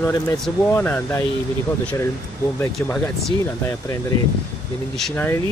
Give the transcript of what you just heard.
Un'ora e mezzo buona, andai, mi ricordo c'era il buon vecchio magazzino, andai a prendere dei medicinali lì.